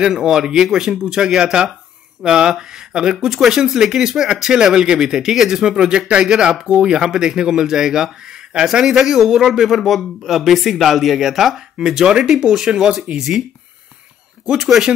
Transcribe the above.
और ये क्वेश्चन पूछा गया था। अगर कुछ क्वेश्चंस लेकिन इसमें अच्छे लेवल के भी थे, ठीक है, जिसमें प्रोजेक्ट टाइगर आपको यहाँ पे देखने को मिल जाएगा। ऐसा नहीं था कि ओवरऑल पेपर बहुत बेसिक डाल दिया गया था, majority portion was easy. कुछ क्वेश्चन।